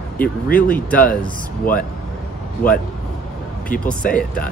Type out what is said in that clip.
It really does what people say it does.